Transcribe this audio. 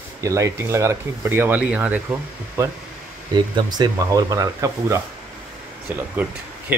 ये लाइटिंग लगा रखी बढ़िया वाली, यहाँ देखो ऊपर एकदम से माहौल बना रखा पूरा। चलो गुड।